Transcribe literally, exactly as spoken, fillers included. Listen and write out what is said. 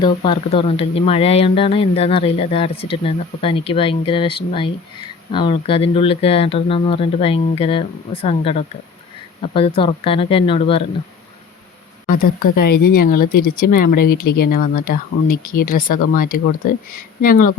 Park തുറന്നിട്ടില്ല. ഇനി മഴ ആയതുകൊണ്ടാണ് എന്താണെന്നറിയില്ല, അത് അടച്ചിട്ടുണ്ടായിരുന്നു. അപ്പോൾ കനിക്ക് ഭയങ്കര വിഷമമായി. അവൾക്ക് അതിന്റെ ഉള്ളിൽ കയറണമെന്ന് പറഞ്ഞിട്ട് ഭയങ്കര സങ്കടമൊക്കെ. അപ്പോൾ അത് തുറക്കാനൊക്കെ എന്നോട് പറഞ്ഞു. അതൊക്കെ കഴിഞ്ഞ് ഞങ്ങൾ തിരിച്ച് മാമിയുടെ വീട്ടിലേക്ക് തന്നെ വന്നിട്ടാ. ഉണ്ണിക്ക് ഡ്രസ്സൊക്കെ മാറ്റി കൊടുത്ത് ഞങ്ങളൊക്കെ.